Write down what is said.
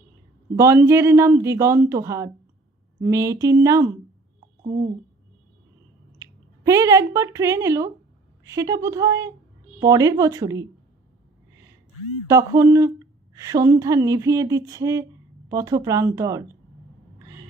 গঞ্জের নাম দিগন্তহাট, মেয়েটির নাম কু। ফের একবার ট্রেন এলো, সেটা বোধহয় পরের বছরই। তখন সন্ধ্যা নিভিয়ে দিচ্ছে পথপ্রান্তর।